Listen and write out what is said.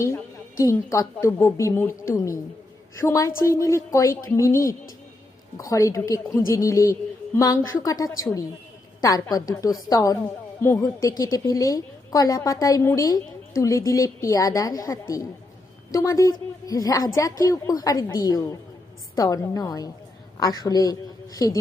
King কর্তব্য বিমূঢ় তুমি সময় চেয়ে নিলে কয়েক মিনিট, ঘরে ঢুকে খুঁজে নিলে মাংস কাটার ছুরি, তারপর দুটো স্তন মুহূর্তে কেটে ফেলে কলা পাতায় মুড়ে তুলে দিলে পেয়াদার হাতে। তোমাদের রাজাকে উপহার দিও, স্তন নয়। আসলে সেদিন।